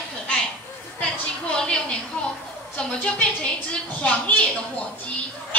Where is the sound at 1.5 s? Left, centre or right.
Centre.